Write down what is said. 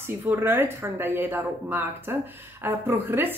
Vooruitgang dat jij daarop maakt. Hè. Progressie.